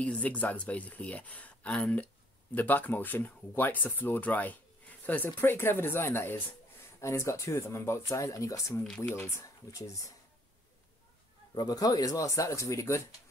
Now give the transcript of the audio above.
Zigzags basically, yeah. And the back motion wipes the floor dry. So it's a pretty clever design, that is. And it's got two of them on both sides, and you've got some wheels, which is rubber coated as well, so that looks really good.